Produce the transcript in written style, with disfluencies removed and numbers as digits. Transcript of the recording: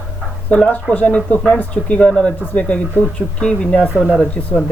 So last question ಇತ್ತು friends, ಚುಕ್ಕಿಗಳನ್ನು ರಚಿಸಬೇಕಾಗಿತ್ತು. ಚುಕ್ಕಿ ವಿನ್ಯಾಸವನ್ನು ರಚಿಸುವಂತೆ.